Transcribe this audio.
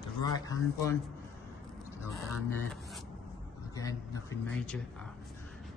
The right hand one, still down there. Again, nothing major.